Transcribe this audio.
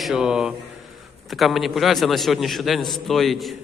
Що така маніпуляція на сьогоднішній день стоїть.